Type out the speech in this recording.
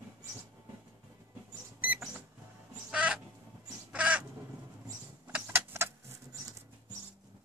(no speech)